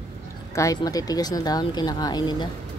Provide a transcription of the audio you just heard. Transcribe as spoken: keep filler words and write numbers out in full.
Kahit matitigas na dahon, kinakain nila.